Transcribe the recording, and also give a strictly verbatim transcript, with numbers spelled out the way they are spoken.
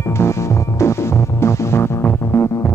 (no speech)